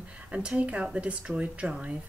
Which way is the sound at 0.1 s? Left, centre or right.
Centre.